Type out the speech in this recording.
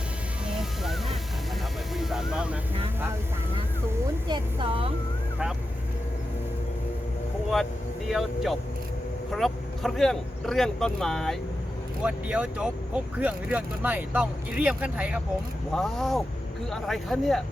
นี่สวยมาก นะครับไปผู้อีสานเบ้านะ นะเราอีสานนะ072 ครับ ขวดเดียวจบ ครบเครื่องเรื่องต้นไม้ ขวดเดียวจบครบเครื่องเรื่องต้นไม้ต้องอีเรียมขั้นไทยครับผม ว้าว คืออะไรคะเนี่ย